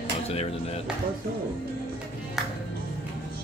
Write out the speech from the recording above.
Oh, it's in there in the net. I thought so.